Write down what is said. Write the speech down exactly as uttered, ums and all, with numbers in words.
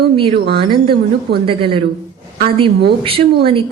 మీరు ఆనందమును పొందగలరు. అది మోక్షము అని.